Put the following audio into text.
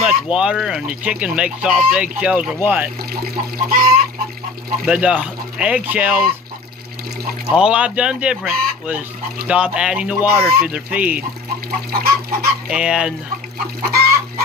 Much water and the chicken makes soft eggshells or what. But the eggshells, all I've done different was stop adding the water to their feed. And